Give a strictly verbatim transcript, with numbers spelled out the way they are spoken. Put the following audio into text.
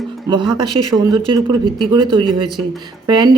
মহাকাশের সৌন্দর্যের উপর ভিত্তি করে তৈরি হয়েছে। প্যান্ডেল।